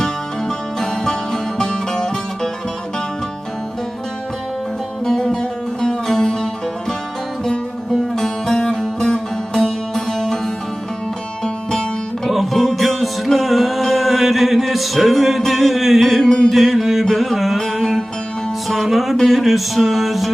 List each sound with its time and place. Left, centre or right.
0.0 s music: centre
5.3 s music: centre
12.5 s music: centre
16.2 s music: centre
16.5 s music: centre
17.6 s music: centre
19.1 s a sound: centre